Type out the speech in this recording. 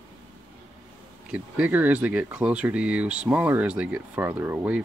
Get bigger as they get closer to you, smaller as they get farther away